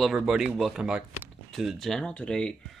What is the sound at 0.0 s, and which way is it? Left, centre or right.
Speech, centre.